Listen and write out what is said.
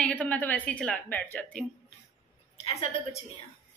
तो मैं तो वैसे ही चला के बैठ जाती हूँ। ऐसा तो कुछ नहीं है।